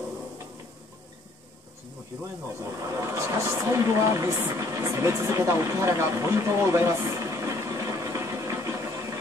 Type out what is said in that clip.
しかし最後はミス。攻め続けた奥原がポイントを奪います。